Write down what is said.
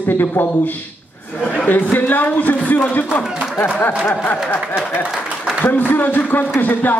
C'était des poids mouches. Et c'est là où je me suis rendu compte. Je me suis rendu compte que j'étais à